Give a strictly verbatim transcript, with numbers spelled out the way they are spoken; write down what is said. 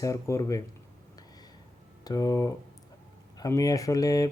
করবে। তো আমি আসলে।